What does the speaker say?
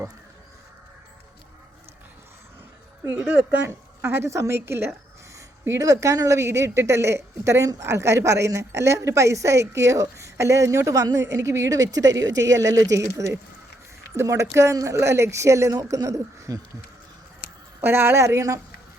വീട് വെക്കാൻ ആരും സമ്മതിക്കില്ല. വീട് വെക്കാനുള്ള വീഡിയോ ഇട്ടിട്ടല്ലേ ഇത്രയും ആൾക്കാർ പറയുന്നത്. അല്ലേ അവർ പൈസ അയക്കുകയോ അല്ലെ ഇങ്ങോട്ട് വന്ന് എനിക്ക് വീട് വെച്ച് തരികയോ ചെയ്യല്ലല്ലോ ചെയ്യുന്നത്. ഇത് മുടക്കുക എന്നുള്ള ലക്ഷ്യമല്ലേ നോക്കുന്നത്. ഒരാളെ അറിയണം.